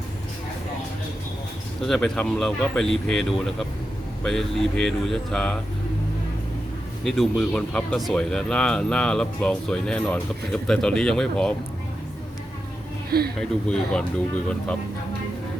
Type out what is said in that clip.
ถ้าจะไปทำเราก็ไป replay ดูนะครับ ไป replay ดูช้าๆ นี่ดูมือคนพับก็สวยแล้วหน้ารับรองสวยแน่นอนครับแต่ตอนนี้ยังไม่พร้อม ให้ดูมือก่อนดูมือคนพับ